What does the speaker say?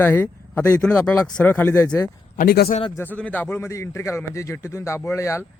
आहे. आता इथूनच आपल्याला सरळ खाली जायचं आहे. आणि कसं आहे ना, जसं तुम्ही दाभोळमध्ये एंट्री कराल, म्हणजे जेटीतून दाभोळला याल.